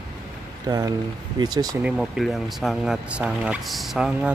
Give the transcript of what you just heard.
Dan which is ini mobil yang sangat sangat sangat.